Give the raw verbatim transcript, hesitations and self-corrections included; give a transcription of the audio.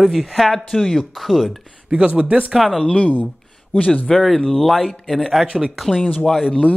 If you had to, you could, because with this kind of lube, which is very light and it actually cleans while it lubes.